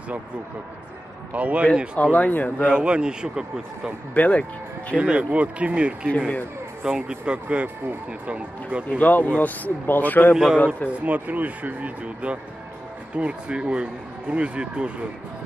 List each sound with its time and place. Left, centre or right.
1.3 s speech: centre
2.1 s speech: left
2.6 s speech: centre
4.1 s speech: left
4.9 s speech: centre
6.1 s speech: centre
6.8 s speech: centre
8.8 s speech: left
10.3 s a man's voice: centre
10.9 s speech: right